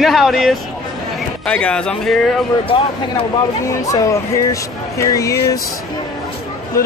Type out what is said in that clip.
You know how it is. Hey guys, I'm here over at Bob, hanging out with Bob again. So here he is.